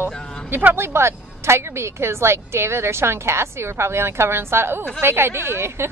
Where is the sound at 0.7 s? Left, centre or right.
Right.